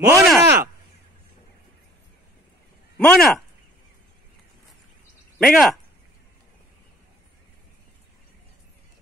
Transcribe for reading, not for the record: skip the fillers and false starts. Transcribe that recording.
Mona! Mona! Venga.